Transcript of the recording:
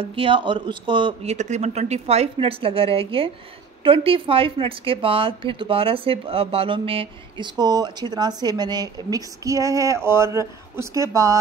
गया और उसको ये तकरीबन 25 मिनट्स लगा रह गया। 25 मिनट्स के बाद फिर दोबारा से बालों में इसको अच्छी तरह से मैंने मिक्स किया है और उसके बाद।